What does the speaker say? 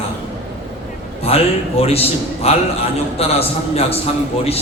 발보리심, 발아뇩다라 삼략 삼보리심.